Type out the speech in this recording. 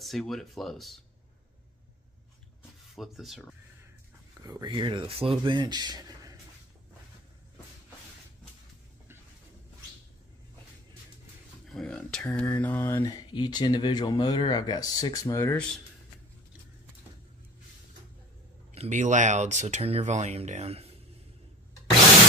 See what it flows. Flip this around. Go over here to the FlowBench. We're going to turn on each individual motor. I've got 6 motors. Be loud, so turn your volume down.